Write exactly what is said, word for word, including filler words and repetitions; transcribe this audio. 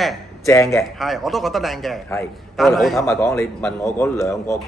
正嘅。係，我都覺得靚嘅。係，但係我好坦白講，你問我嗰兩個。